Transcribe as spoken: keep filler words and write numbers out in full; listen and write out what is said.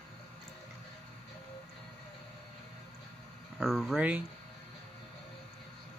Alrighty.